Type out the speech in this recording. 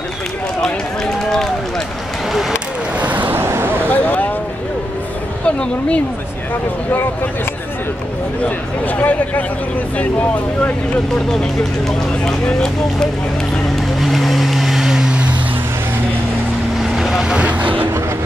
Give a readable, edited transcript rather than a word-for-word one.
Então não dormimos. Estava melhor ao cabeça. Temos que ir à casa do Brasil. Eu é que já acordo. Eu não.